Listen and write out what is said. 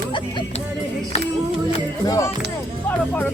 করো করো।